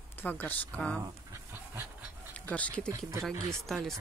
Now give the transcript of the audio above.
Два горшка. Горшки такие дорогие стали.